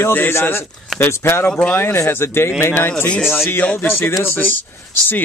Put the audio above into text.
It says, there's Pat O'Brien. It has a date, May 19th, sealed. You see this? Is sealed.